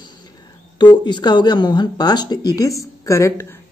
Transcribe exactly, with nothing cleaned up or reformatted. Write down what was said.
तो इसका हो गया Mohan passed, it is correct.